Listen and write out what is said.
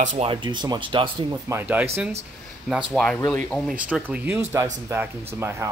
That's why I do so much dusting with my Dysons, and that's why I really only strictly use Dyson vacuums in my house.